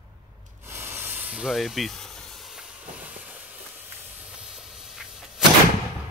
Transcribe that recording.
Zajebisty.